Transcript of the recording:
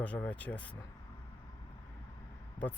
Живе чесно. Бо